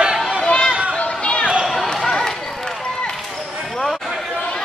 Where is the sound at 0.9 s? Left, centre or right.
Left.